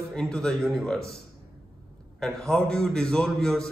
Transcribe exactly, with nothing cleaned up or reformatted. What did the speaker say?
Into the universe. And how do you dissolve yourself?